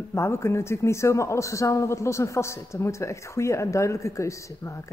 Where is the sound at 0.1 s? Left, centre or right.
Left.